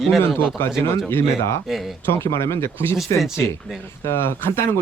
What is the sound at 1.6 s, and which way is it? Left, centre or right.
Speech, centre.